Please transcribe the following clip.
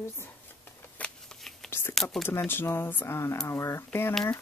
Just a couple dimensionals on our banner.